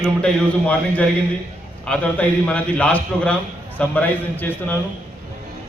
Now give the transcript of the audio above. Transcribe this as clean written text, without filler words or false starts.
Kilometre ఈరోజు morning జరిగింది. ఆ తర్వాత ఇది మనది last programme, summarise చేస్తున్నాను.